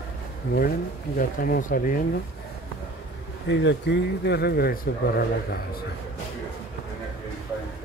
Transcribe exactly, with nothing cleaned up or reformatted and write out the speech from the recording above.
Bueno, ya estamos saliendo. Y de aquí de regreso para la casa.